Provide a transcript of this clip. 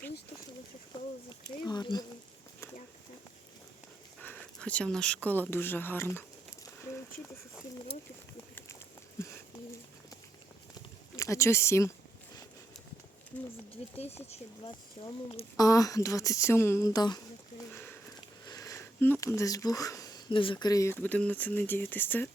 Боюсь, то, що нашу школу закриють. Гарно. Бо як так? Хоча в нас школа дуже гарна. Проучитися 7 років тут. І, А чо 7? Ну, в 2027-му А, 27-му, да. закриють. Ну, десь Бог не закриють, будемо на це надіятися. Це